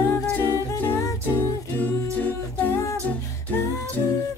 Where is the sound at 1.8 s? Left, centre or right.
Left.